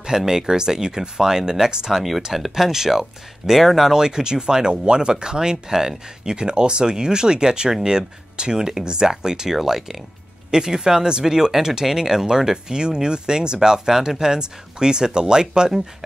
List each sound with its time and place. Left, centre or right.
0.2 s speech: centre
0.5 s speech: right
3.9 s speech: right
6.3 s speech: right